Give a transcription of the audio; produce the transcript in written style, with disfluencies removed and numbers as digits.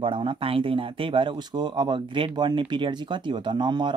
बढाउन पाइँदैन। त्यही भएर उसको अब ग्रेड बढ्ने पिरियड चाहिँ कति हो त? नम्बर।